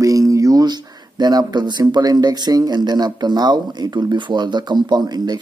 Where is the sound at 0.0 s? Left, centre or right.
Right.